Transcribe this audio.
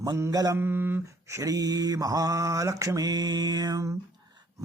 Mangalam Shri Mahalakshmi.